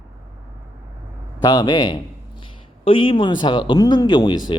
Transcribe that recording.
다음에 의문사가 없는 경우 있어요.